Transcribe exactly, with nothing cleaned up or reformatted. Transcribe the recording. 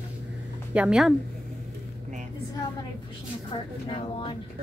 Yum, yum. This is how I'm gonna be pushing the cart from now on.